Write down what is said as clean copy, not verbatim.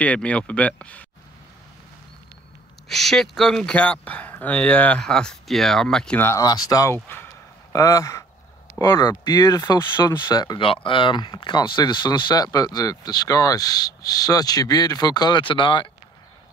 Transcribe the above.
Cheered me up a bit. Shit gun cap. Yeah, I'm making that last hole. What a beautiful sunset we got. Can't see the sunset, but the sky's such a beautiful colour tonight.